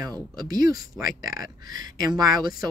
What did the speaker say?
abuse like that, and why I was so